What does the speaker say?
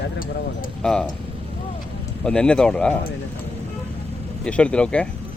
ಹಾಂ, ಒಂದು ಎಣ್ಣೆ ತೊಗೊಂಡ್ರಾ? ಎಷ್ಟು ಹೇಳ್ತೀರಾ? ಓಕೆ.